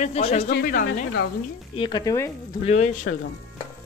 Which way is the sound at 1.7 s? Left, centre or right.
Centre.